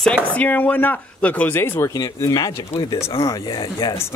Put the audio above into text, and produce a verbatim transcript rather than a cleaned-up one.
Sexier and whatnot. Look, Jose's working it in magic. Look at this. Oh, yeah, yes.